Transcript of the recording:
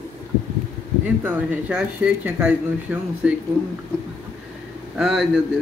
Então, gente, achei que tinha caído no chão, não sei como. Ai, meu Deus.